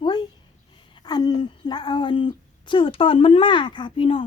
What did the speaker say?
โอ้ย อันละเอาอันซื้อตอนมันมาค่ะ พี่น้อง